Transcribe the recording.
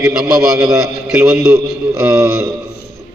ನಮ್ಮ ಭಾಗದ ಕೆಲವೊಂದು.